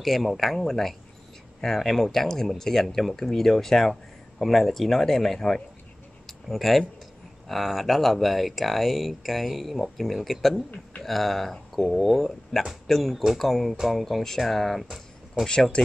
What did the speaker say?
Cái em màu trắng bên này. Em màu trắng thì mình sẽ dành cho một cái video sau. Hôm nay là chỉ nói đến em này thôi. Ok. Đó là về cái một trong những cái tính của đặc trưng của con Sheltie.